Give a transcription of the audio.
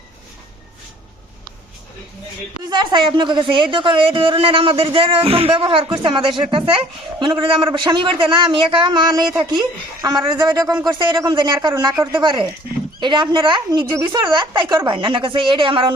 বিচার চাই আপনার কাছে। এই দোকান এই ধরনের আমাদের যেরকম ব্যবহার করছে আমাদের কাছে, মনে করেন যে আমার স্বামী বাড়িতে না, আমি একা মা নিয়ে থাকি, আমার যেরকম করছে এরকম জানি আর কারো না করতে পারে, এটা আপনারা নিজ বিচার যা তাই করবেন। আপনার কাছে এটাই আমার।